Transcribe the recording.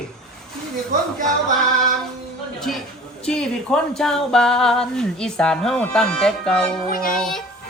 ชีวิตคนชาวบ้าน ชีวิตคนชาวบ้าน อีสานเฮาตั้งแต่เก่า